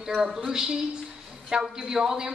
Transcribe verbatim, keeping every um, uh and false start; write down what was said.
There are blue sheets that will give you all the